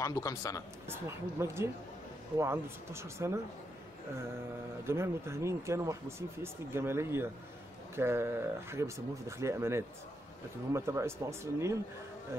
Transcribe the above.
عنده كام سنة؟ اسمه محمود مجدي، هو عنده 16 سنة. جميع المتهمين كانوا محبوسين في اسم الجمالية كحاجة بيسموها في داخلية أمانات، لكن هم تبع اسم قصر النيل.